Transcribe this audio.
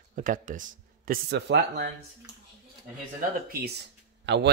Look at this. This is a flat lens, and here's another piece.